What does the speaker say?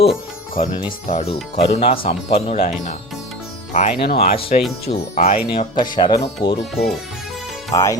కరుణిస్తాడు. కరుణా సంపన్నుడు ఆయన. ఆయనను ఆశ్రయించు, ఆయన యొక్క శరణు కోరుకో. ఆయన.